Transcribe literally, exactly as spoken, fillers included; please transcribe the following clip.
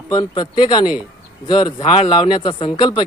आपण प्रत्येकाने जर झाड लावण्याचा संकल्प.